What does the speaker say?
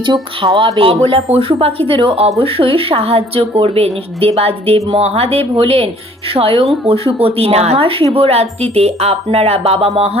কিছু খাওয়াবেন। অবলা পশু পাখিদেরও অবশ্যই সাহায্য করবেন। দেবাদিদেব মহাদেব হলেন স্বয়ং পশুপতিনাথ। মহাশিবরাত্রিতে আপনারা বাবা মহা